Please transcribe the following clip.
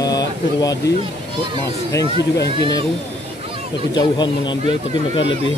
Purwadi, Mas Hengki juga, Hengki Neru, kejauhan mengambil, tapi mereka lebih